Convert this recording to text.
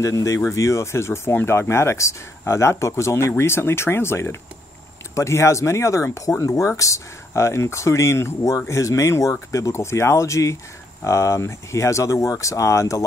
In the review of his Reformed Dogmatics, that book was only recently translated. But he has many other important works, including his main work, Biblical Theology. He has other works on the